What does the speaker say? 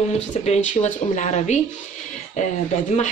متتبعين شيوات ام العربي. بعد ما.